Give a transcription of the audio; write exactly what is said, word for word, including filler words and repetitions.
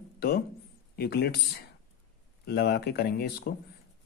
तो यूक्लिड्स लगा के करेंगे इसको।